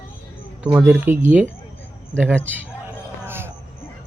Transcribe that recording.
তোমাদেরকে গিয়ে দেখাচ্ছি।